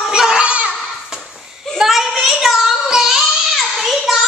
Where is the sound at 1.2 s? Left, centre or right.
Centre.